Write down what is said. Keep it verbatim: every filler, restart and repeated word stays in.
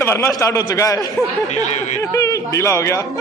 भरना स्टार्ट हो चुका है, ढीला हो गया।